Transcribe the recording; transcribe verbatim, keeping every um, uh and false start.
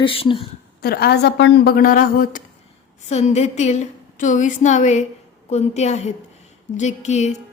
कृष्ण. तर आज आपण बघणार आहोत संध्येतील चोवीस नावे कोणती आहेत, जे की.